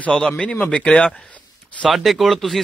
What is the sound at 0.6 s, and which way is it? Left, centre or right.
Speech, left.